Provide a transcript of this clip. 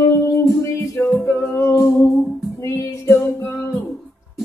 Please don't go. Please don't go.